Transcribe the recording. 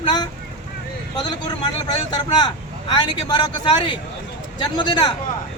పొదలకూరు మండల ప్రజల తరపున ఆయనకి మరొకసారి జన్మదిన